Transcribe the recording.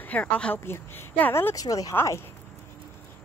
Here, I'll help you. Yeah, that looks really high.